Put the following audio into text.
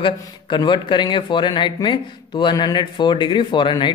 Convert करेंगे Fahrenheit में तो 104 डिग्री फ़ारेनहाइट।